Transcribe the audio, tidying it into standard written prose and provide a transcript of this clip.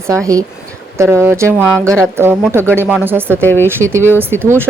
आहे. तर जेव्हा घरात मोठं गडी माणूस असतं त्यावेळी शेती व्यवस्थित होऊ शकते.